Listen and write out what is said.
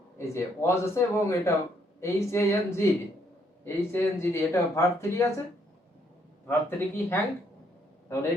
এই যে ওয়াজ আছে এবং এটা HANGD, HANGD, এটা ভার্ব থ্রি আছে। ভার্ব থ্রি কি? হ্যাং। তাহলে।